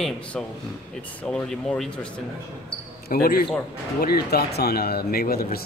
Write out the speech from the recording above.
So it's already more interesting. And what are your thoughts on Mayweather versus